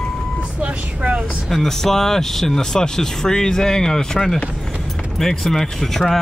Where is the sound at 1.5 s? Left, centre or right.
Centre.